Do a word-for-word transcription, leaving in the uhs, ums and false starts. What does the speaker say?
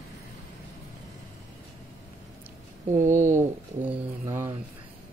ஓ ஓணான்.